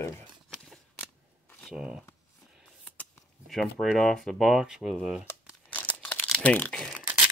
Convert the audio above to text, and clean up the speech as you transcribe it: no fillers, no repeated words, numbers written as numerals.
So jump right off the box with a pink.